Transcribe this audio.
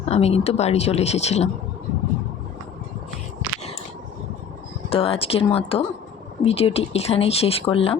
আমি কিন্তু বাড়ি চলে এসেছিলাম। তো আজকের মতো ভিডিওটি এখানেই শেষ করলাম।